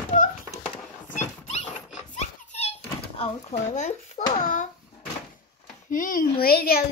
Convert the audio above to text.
I'll call on the floor. Where?